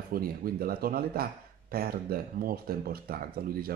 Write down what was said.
Afonia, quindi la tonalità perde molta importanza. Lui dice